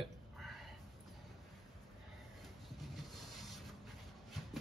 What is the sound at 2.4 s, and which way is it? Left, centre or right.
Rub, centre.